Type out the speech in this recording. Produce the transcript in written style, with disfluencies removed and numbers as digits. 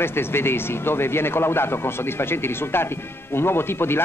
Foreste svedesi, dove viene collaudato con soddisfacenti risultati un nuovo tipo di